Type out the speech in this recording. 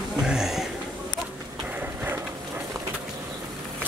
Ei.